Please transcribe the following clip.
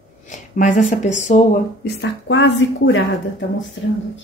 Mas essa pessoa está quase curada, tá mostrando aqui.